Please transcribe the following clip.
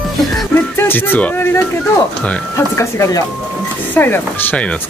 めっちゃ実はだけど、はい、恥ずかしがり屋。シャイなの。シャイなんです。